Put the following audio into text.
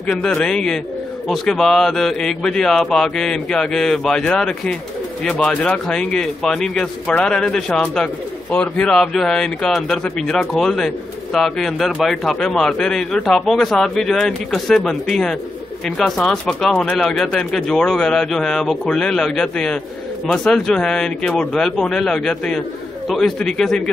के अंदर रहेंगे। उसके बाद 1 बजे आप आके इनके आगे बाजरा रखें, ये बाजरा खाएंगे, पानी इनके पड़ा रहने दें शाम तक, और फिर आप जो है इनका अंदर से पिंजरा खोल दें ताकि अंदर बाहर ठापे मारते रहें। और ठापों के साथ भी जो है इनकी कस्से बनती हैं, इनका सांस पक्का होने लग जाता है, इनके जोड़ वगैरह जो हैं वो खुलने लग जाते हैं, मसल जो हैं इनके वो डेवलप होने लग जाते हैं। तो इस तरीके से इनके।